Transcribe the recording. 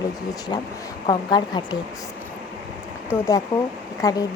গিয়েছিলাম গঙ্গার ঘাটে। তো দেখো এখানে।